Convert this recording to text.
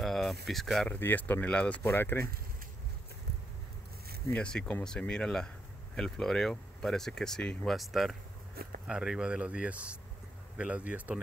Piscar 10 toneladas por acre. Y así como se mira el floreo, parece que sí va a estar arriba de las 10 toneladas.